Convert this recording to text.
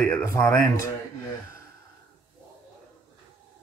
At the far end. Right, yeah.